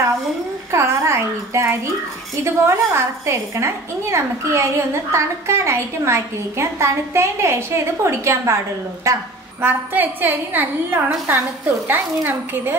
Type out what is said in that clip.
Brown കളറായിട്ട് അരി ഇതുപോലെ വറുത്തെടുക്കണം. ഇനി നമുക്ക് ഈ അരി ഒന്ന് തണുക്കാനായിട്ട് മാറ്റി വയ്ക്കാം. തണുത്തതിന്റെ ശേഷം ഇത് പൊടിക്കാൻ പാടുള്ളൂ കേട്ടോ. വറുത്ത് വെച്ച അരി നല്ലോണം തണുത്തു കേട്ടോ. ഇനി നമുക്കിത്